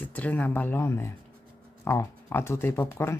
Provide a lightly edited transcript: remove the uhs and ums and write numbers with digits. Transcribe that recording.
Cytryna, balony. O, a tutaj popcorn.